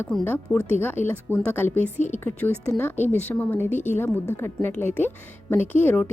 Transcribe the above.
కాకుండా పూర్తిగా ఇలా స్పూన్తో కలిపేసి ఇక్కడ చూస్తున్న ఈ మిశ్రమం అనేది ఇలా ముద్ద కట్టినట్లయితే మనకి రోటీ.